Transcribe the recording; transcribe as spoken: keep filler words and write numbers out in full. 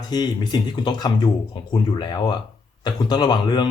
ที่มีสิ่งที่คุณต้องทำอยู่ของคุณอยู่แล้วอ่ะแต่คุณต้องระวังเรื่อง